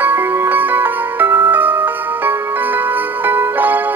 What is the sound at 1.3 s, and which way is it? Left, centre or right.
Music, right.